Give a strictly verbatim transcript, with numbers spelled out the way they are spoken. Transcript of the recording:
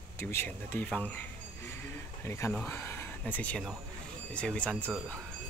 丢钱的地方，你看哦，那些钱哦，有些会站着的。